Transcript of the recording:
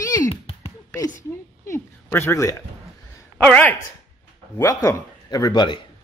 Where's Rigley at? All right. Welcome, everybody.